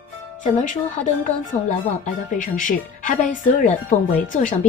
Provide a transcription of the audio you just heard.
想当初，哈登刚从篮网来到费城时，还被所有人奉为座上宾。